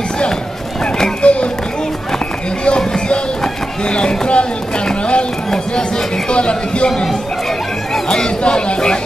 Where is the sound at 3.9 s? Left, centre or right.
Left.